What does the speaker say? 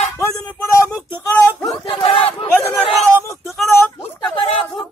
প্ৰয়োজনৰ পৰা মুক্ত কৰক, প্ৰয়োজনৰ পৰা মুক্ত কৰক।